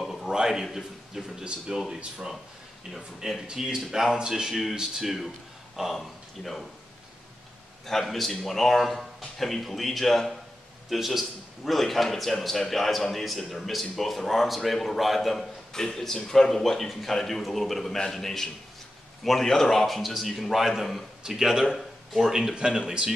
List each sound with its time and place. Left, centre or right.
0.0 s a sound: centre
0.3 s a sound: centre
0.7 s speech: centre
1.2 s speech: centre
3.5 s speech: centre
5.9 s speech: centre
7.8 s a man's voice: centre
19.9 s speech: centre
21.6 s a sound: centre
22.2 s speech: centre